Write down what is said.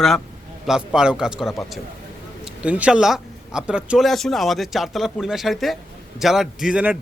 Plus পাড়েও কাজ করা পাচ্ছেন। তো ইনশাল্লাহ আপনারা চলে আসুন আমাদের চারতলা পূর্ণিমা শাড়িতে। যারা ডিজাইনের।